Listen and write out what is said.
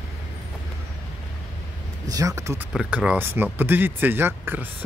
Як тут прекрасно. Подивіться, як красиво.